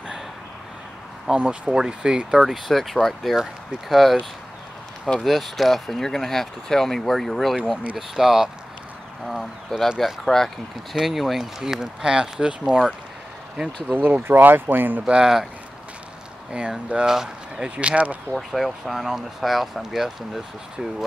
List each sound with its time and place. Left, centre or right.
1.2 s speech: centre
2.4 s speech: centre
13.9 s speech: right
15.0 s speech: centre
16.5 s speech: centre
17.6 s speech: right
18.3 s speech: centre